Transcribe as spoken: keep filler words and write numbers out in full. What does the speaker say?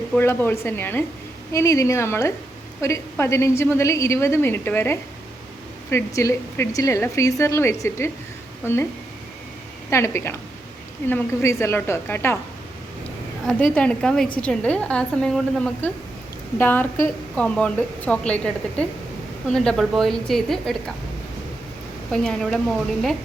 വലിപ്പമുള്ള ബോൾസ് തന്നെയാണ്. ഇനി ഇതിന് നമ്മൾ ഒരു പതിനഞ്ച് മുതൽ ഇരുപത് മിനിറ്റ് വരെ ഫ്രിഡ്ജിൽ ഫ്രിഡ്ജിലല്ല ഫ്രീസറിൽ വെച്ചിട്ട് ഒന്ന് തണുപ്പിക്കണം. ഇനി നമുക്ക് ഫ്രീസറിലോട്ട് വെക്കാം കേട്ടോ. അത് തണുക്കാൻ വെച്ചിട്ടുണ്ട്. ആ സമയം കൊണ്ട് നമുക്ക് dark compound chocolate എടുത്തിട്ട് ഒന്ന് ഡബിൾ ബോയിൽ ചെയ്ത് എടുക്കാം. അപ്പോൾ ഞാനിവിടെ മോൾഡിന്റെ.